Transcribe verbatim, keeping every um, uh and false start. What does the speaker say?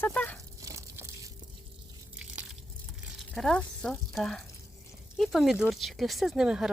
Красота. Красота. І помідорчики, все з ними гаразд.